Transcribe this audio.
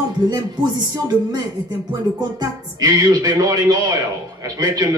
L'imposition de main est un point de contact. You use the anointing oil, as mentioned.